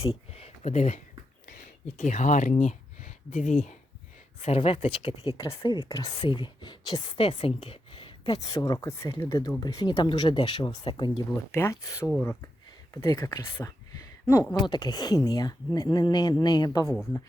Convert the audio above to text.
Подиви, які гарні дві серветочки, такі красиві, красиві, чистесенькі. 5,40 оце, люди добрі. Сьогодні там дуже дешево в секонді було. 5,40. Подиви, яка краса. Ну, воно таке хімія, не бавовна.